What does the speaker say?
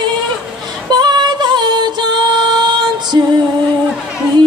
By the dawn's early.